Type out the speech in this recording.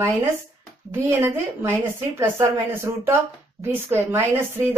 Minus b என்னது? Minus 3 plus or minus root of b square minus 3.